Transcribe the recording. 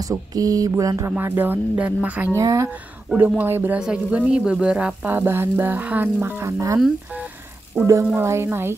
Memasuki bulan Ramadan dan makanya udah mulai berasa juga nih beberapa bahan-bahan makanan udah mulai naik.